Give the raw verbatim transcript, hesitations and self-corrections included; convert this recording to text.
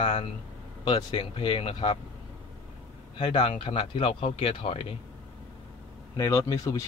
การเปิดเสียงเพลงนะครับ ให้ดังขณะที่เราเข้าเกียร์ถอย ในรถ Mitsubishi.